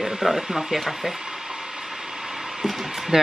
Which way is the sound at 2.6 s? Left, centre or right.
Centre.